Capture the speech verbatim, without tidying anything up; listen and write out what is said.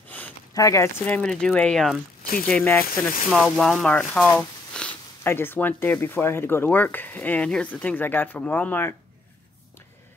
Hi guys, today I'm going to do a um, T J Maxx and a small Walmart haul. I just went there before I had to go to work, and here's the things I got from Walmart.